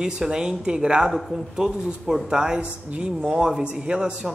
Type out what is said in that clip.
Isso, ela é integrado com todos os portais de imóveis e relacionados.